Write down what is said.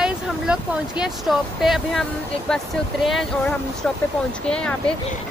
हम लोग पहुंच गए हैं स्टॉप पे। अभी हम एक बस से उतरे हैं और हम स्टॉप पे पहुंच गए हैं यहाँ पे।